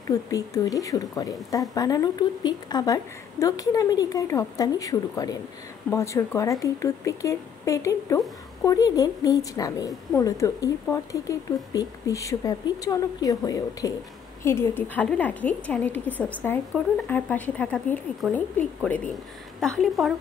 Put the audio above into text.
Toothpick তৈরি শুরু করেন। তার বানানো টুথপিক আবার দক্ষিণ আমেরিকায় রপ্তানি শুরু করেন। বছর গড়াতেই টুথপিকের পেটেন্টও করিয়ে নেন নিজ নামে। মূলত এরপর থেকে টুথপিক বিশ্বব্যাপী জনপ্রিয় হয়ে ওঠে। ভিডিওটি ভালো লাগলে চ্যানেলটিকে সাবস্ক্রাইব করুন আর পাশে থাকা বেল আইকনে ক্লিক করে দিন, তাহলে।